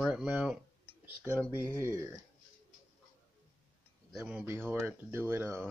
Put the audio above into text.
Front mount is gonna be here. That won't be hard to do at all.